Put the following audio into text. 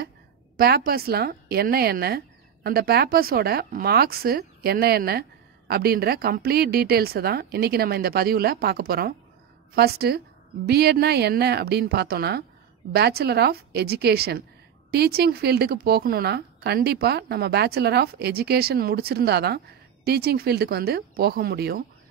பேப்பர்ஸ்லாம் என்ன என்ன, அந்த பேப்பர்ஸோட மார்க்ஸு என்ன என்ன அப்படின்ற கம்ப்ளீட் டீட்டெயில்ஸை தான் இன்றைக்கி நம்ம இந்த பதிவில் பார்க்க போகிறோம். ஃபஸ்ட்டு பிஎட்னா என்ன அப்படின்னு பார்த்தோன்னா, bachelor of education. Teaching ஃபீல்டுக்கு போகணுன்னா கண்டிப்பாக நம்ம bachelor of education முடிச்சிருந்தா தான் டீச்சிங் ஃபீல்டுக்கு வந்து போக முடியும்.